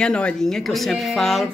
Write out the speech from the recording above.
Minha norinha, que eu sempre falo.